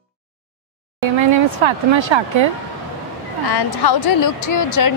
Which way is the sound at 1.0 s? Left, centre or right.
Right.